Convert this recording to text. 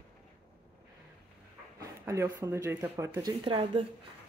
Ali ao fundo à direita a porta de entrada.